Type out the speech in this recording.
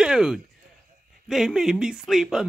Dude, they made me sleep on